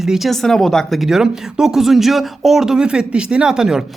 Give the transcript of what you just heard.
için sınav odaklı gidiyorum. 9. Ordu Müfettişliğine atanıyor.